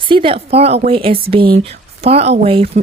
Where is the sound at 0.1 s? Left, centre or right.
Right.